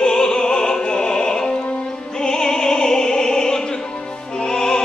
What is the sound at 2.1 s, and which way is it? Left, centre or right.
Opera, left.